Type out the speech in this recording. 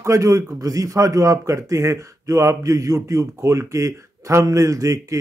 का जो एक वजीफ़ा जो आप करते हैं, जो आप जो यूट्यूब खोल के थंबनेल देख के।